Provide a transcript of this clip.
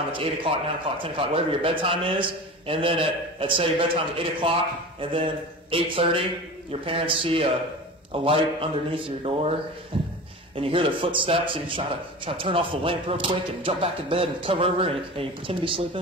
It's 8 o'clock, 9 o'clock, 10 o'clock, whatever your bedtime is. And then at say your bedtime is 8 o'clock, and then 8:30, your parents see a light underneath your door, and you hear their footsteps, and you try to turn off the lamp real quick and jump back in bed and cover over, and you pretend to be sleeping.